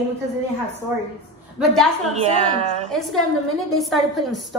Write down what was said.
Because they didn't have stories. But that's what I'm saying. Instagram, the minute they started putting stories.